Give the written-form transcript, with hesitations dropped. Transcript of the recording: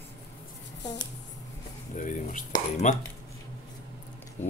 Da vidimo šta ima.